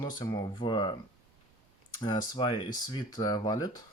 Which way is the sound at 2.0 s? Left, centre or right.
Centre.